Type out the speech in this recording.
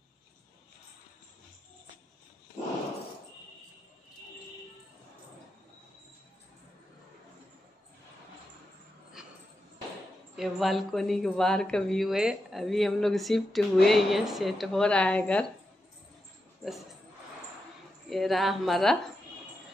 ये बालकोनी के बाहर का व्यू है। अभी हम लोग शिफ्ट हुए, ये सेट हो रहा है घर। बस ये रहा हमारा।